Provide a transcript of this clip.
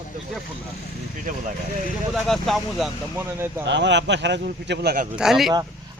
পিঠে পোলা। পিঠে পোলা গাছ। পিঠে পোলা গাছ তো আমিও জানতাম, মনে নেই তো। আমার আব্বা সারা জীবন পিঠে পোলা গাছ বলতো। তাহলে- আমরা।